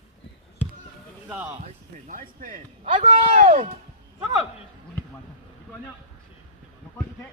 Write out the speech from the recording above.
Nice pen, nice pen. 아이고! 잠깐! 이거 아니야? 엮어도 돼.